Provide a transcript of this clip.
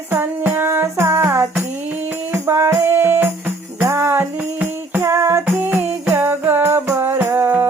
संन्यासाची बाळे, झाली ख्याती जगभर.